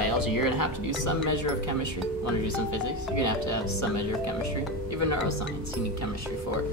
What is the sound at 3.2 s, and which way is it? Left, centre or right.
Speech, left.